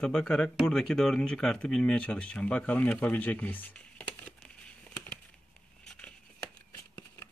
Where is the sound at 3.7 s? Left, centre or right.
Left.